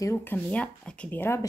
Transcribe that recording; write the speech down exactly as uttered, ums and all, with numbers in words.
ديروا كمية كبيرة. باش.